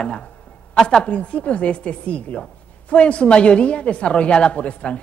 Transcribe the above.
Hasta principios de este siglo, fue en su mayoría desarrollada por extranjeros.